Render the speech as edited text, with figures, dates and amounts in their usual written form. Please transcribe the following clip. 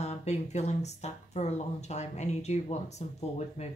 been feeling stuck for a long time and you do want some forward movement.